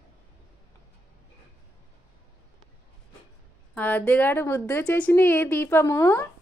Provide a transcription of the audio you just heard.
అదిగాడు ముద్దుగా చేసిన ఏ దీపము.